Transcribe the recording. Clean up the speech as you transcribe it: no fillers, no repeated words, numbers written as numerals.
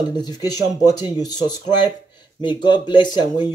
On the notification button, you subscribe. May God bless you. And when you